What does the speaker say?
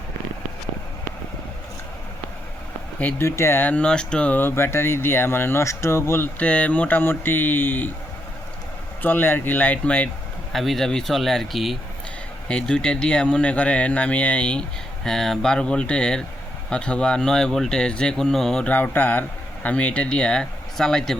এই দুইটা নষ্ট ব্যাটারি দিয়া, মানে নষ্ট বলতে মোটামুটি চলে আর কি, লাইট মাইট হাবি জাবি চলে আর কি। এই দুইটা দিয়া মনে করেন আমি এই 12 ভোল্টের অথবা 9 ভোল্টের যে কোনো রাউটার আমি এটা দিয়া চালাইতে।